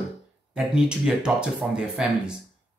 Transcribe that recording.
That need to be adopted from their families.